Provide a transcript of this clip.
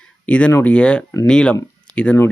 இதனுடைய நீளம்.